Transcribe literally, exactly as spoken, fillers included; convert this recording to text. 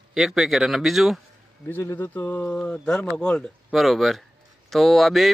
એક પેકેટ. અને બીજું? બીજું લીધું હતું ધર્મ ગોલ્ડ. બરોબર. તો આ બે.